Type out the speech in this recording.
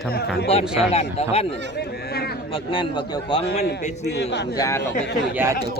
ทำการ บ่อน ปลูกสร้าง แถวร้าน นะครับ ตะวันนั่นบักนั่นบักเจ้าของมันไปซื้อยาเขาไปซื้อยาเจ้า